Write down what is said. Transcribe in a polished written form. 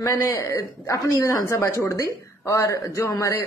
मैंने अपनी विधानसभा छोड़ दी और जो हमारे।